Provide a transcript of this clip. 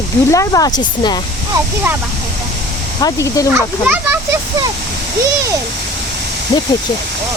Güller Bahçesi'ne. Evet, Güller Bahçesi. Hadi gidelim bakalım. Güller Bahçesi değil. Ne peki?